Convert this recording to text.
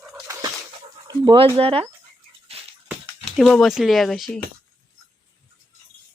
बस जरा. ती बघ बसली आहे कशी.